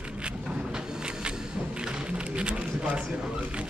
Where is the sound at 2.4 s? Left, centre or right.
Right.